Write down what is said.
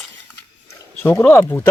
છોકરો આ ભૂતા.